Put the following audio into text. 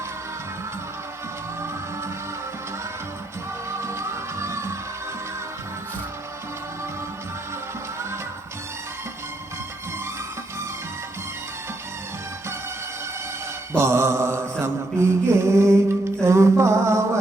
ಬಾ ಸಂಪಿಗೆ ಸ್ವಲ್ಪ.